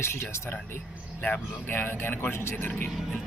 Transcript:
టెస్టులు చేస్తారండి ల్యాబ్లో గైనకాలజిస్ట్ దగ్గరికి వెళ్తే.